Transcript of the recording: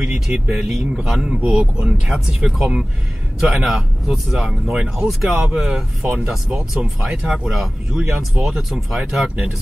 Mobilität Berlin-Brandenburg und herzlich willkommen zu einer sozusagen neuen Ausgabe von Das Wort zum Freitag oder Julians Worte zum Freitag, nennt es.